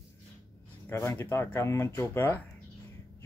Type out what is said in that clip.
Sekarang kita akan mencoba.